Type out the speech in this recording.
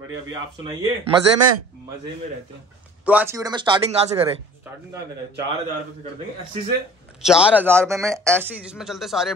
बढ़िया भैया, आप सुनाइए। मजे में? मजे में रहते हैं। तो आज की वीडियो में स्टार्टिंग कहाँ से करें? स्टार्टिंग कहाँ से करें? 4000 रुपए से कर देंगे, ऐसी से। 4000 रुपए में ऐसी जिसमें चलते सारे।